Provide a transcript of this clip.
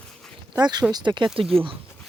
Так що ось таке то діло.